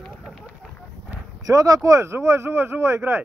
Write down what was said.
Что такое? Живой, живой, живой, играй.